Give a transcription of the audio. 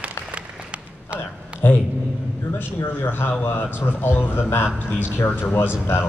Hi there. Hey. You were mentioning earlier how sort of all over the map Lee's character was in Battle.